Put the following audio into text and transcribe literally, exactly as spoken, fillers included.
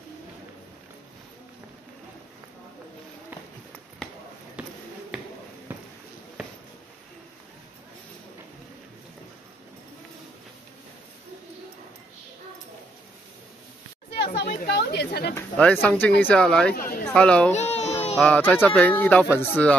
要稍微高一点才能。来上镜一下，来，Hello，啊，在这边遇到粉丝啊。